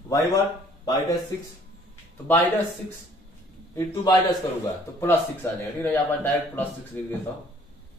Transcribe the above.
Y 1 y dash 6, तो y dash 6 into y dash करूंगा तो +6 आ जाएगा, ठीक है। यहाँ पर डायरेक्ट +6 लिख देता हूँ।